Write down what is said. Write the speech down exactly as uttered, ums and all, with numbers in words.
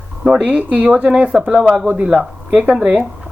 ನೋಡಿ, ಈ ಯೋಜನೆ ಸಫಲವಾಗೋದಿಲ್ಲ. ಏಕೆಂದರೆ